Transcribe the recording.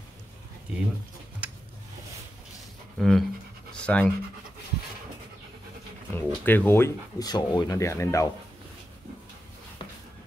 9. Ừ, xanh. Ngủ kê gối, úi sồi nó đè lên đầu.